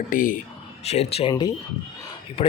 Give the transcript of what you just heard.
బట్టి షేర్ చేయండి. ఇప్పుడే.